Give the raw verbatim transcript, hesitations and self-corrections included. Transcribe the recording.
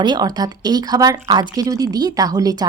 অর্থাৎ এই খাবার আজকে যদি দিই তাহলে।